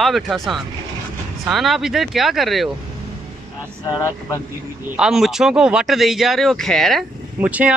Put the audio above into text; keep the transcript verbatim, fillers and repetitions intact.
आ बैठा सान। सान, आप इधर क्या कर रहे हो? सड़क बनती हुई देख। आप मुच्छों को वट दे जा रहे हो, खैर है? मुच्छें।